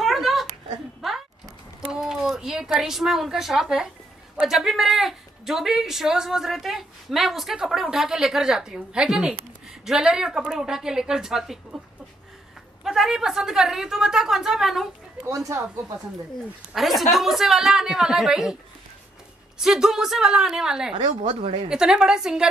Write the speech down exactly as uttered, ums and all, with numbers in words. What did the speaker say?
छोड़ दो। तो ये करिश्मा उनका शॉप है और जब भी मेरे जो भी शोज वोज रहते हैं मैं उसके कपड़े उठा के लेकर जाती हूँ, है कि नहीं? ज्वेलरी और कपड़े उठा के लेकर जाती हूँ। पता नहीं पसंद कर रही हूँ, तू बता कौन सा पहनूं? कौन सा आपको पसंद है? अरे सिद्धू मूसेवाला आने वाला है भाई, सिद्धू मूसेवाला आने वाला है। अरे वो बहुत बड़े हैं, इतने बड़े सिंगर।